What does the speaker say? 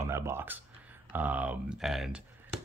On that box. And